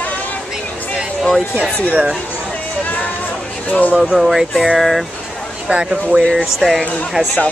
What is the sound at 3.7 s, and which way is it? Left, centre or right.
Speech, left.